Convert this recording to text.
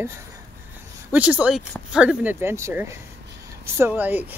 Which is like part of an adventure. So like,